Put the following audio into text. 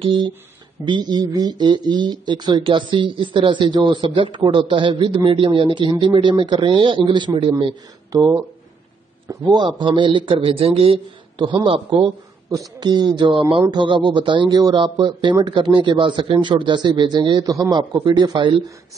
कि BEVAE 181 इस तरह से जो सब्जेक्ट कोड होता है विद मीडियम, यानी कि हिंदी मीडियम में कर रहे हैं या इंग्लिश मीडियम में, तो वो आप हमें लिख कर भेजेंगे तो हम आपको उसकी जो अमाउंट होगा वो बताएंगे। और आप पेमेंट करने के बाद स्क्रीनशॉट जैसे ही भेजेंगे तो हम आपको PDF file